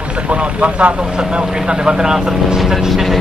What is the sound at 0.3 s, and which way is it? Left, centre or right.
Speech, right.